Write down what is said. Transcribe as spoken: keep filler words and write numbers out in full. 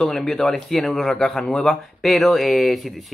El envío te vale cien euros la caja nueva, pero eh, si, si